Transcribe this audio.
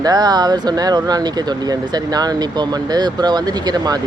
அவர் சொன்னார் ஒரு நாள் நிற்க சொல்லியாண்டு. சரி நானும் நிற்போம்ண்டு. அப்புறம் வந்து டிக்கெட்டை மாற்றி.